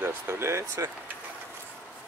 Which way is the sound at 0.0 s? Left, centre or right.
Right.